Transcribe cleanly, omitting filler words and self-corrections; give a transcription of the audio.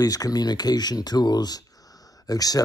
These communication tools, etc.